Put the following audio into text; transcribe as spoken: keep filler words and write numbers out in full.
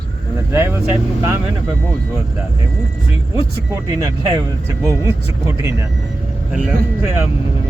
અને ડ્રાઈવર સાહેબનું કામ છે ને ભાઈ, બહુ જોરદાર છે. ઉચ્ચ ઉચ્ચ કોટીના ડ્રાઈવર છે, બહુ ઉચ્ચ કોટીના. એટલે શું છે આમ.